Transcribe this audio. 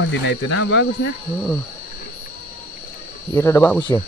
Dina itu nah bagusnya. Heeh. Iya rada bagus ya.